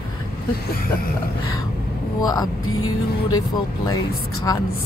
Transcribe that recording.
What a beautiful place, Cannes.